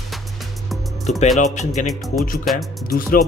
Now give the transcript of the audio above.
तो पहला option connect हो चुका है। दूसरा।